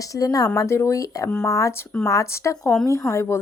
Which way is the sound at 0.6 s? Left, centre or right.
Left.